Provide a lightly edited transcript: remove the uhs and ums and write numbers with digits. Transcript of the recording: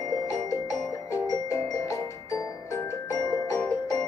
(no speech)